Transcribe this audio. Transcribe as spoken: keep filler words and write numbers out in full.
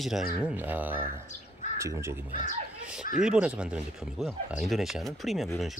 라인은 아, 지금 저기 뭐야, 일본에서 만드는 제품이고요. 아, 인도네시아는 프리미엄 이런 식으로.